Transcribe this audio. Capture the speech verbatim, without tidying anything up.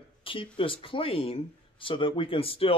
Keep this clean so that we can still